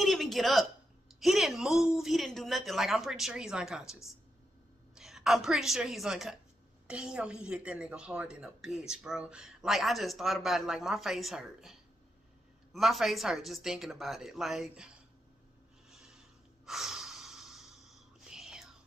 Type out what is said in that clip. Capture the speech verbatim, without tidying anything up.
Didn't even get up. He didn't move. He didn't do nothing. Like, I'm pretty sure he's unconscious. I'm pretty sure he's unconscious. Damn, he hit that nigga hard than a bitch, bro. Like, I just thought about it. Like, my face hurt. My face hurt just thinking about it. Like, damn.